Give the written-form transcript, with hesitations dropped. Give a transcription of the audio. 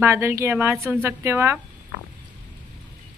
बादल की आवाज़ सुन सकते हो आप।